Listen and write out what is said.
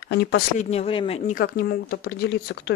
Они последнее время никак не могут определиться, кто.